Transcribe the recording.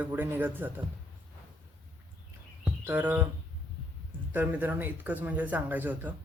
पुढे निघत जातात. तर मित्रांनो, इतकंच म्हणजे सांगायचं होतं.